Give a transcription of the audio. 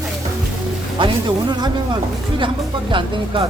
아니 근데 오늘 하면 일주일에 한 번밖에 안 되니까.